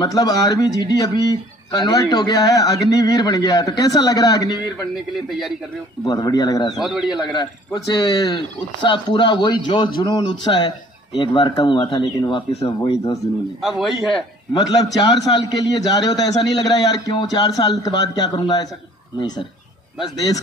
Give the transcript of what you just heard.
मतलब army GD अभी convert हो गया है, अग्निवीर बन गया है, तो कैसा लग रहा है अग्निवीर बनने के लिए तैयारी कर रहे हो? बहुत बढ़िया लग रहा है सर। बहुत बढ़िया लग रहा है। कुछ उत्साह पूरा वही जोश जुनून उत्साह है। एक बार कम हुआ था लेकिन वापस अब वही जोश जुनून है। अब वही है। मतलब 4 साल के लिए जा रहे हो तो ऐसा नहीं लग रहा है यार क्यों 4 साल के बाद क्या करूंगा ऐसा? नहीं सर, बस देश।